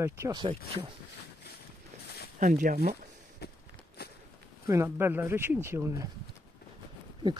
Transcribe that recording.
Vecchio secchio. Andiamo. Qui una bella recinzione.